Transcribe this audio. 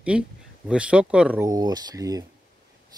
І високорослі.